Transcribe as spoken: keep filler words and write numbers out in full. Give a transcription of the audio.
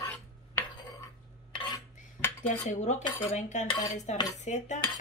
Te aseguro que te va a encantar esta receta.